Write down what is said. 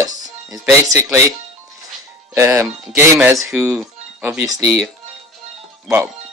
It's basically gamers who obviously, well,